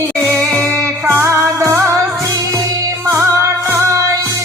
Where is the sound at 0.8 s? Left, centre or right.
Right.